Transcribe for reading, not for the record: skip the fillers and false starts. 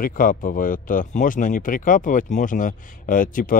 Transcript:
Прикапывают. Можно не прикапывать, можно типа.